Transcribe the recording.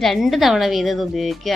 2 തവണ വീതം ഇത് ഉപയോഗിക്കുക.